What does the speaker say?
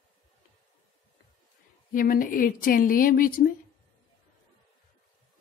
ये मैंने 8 चेन लिए हैं बीच में।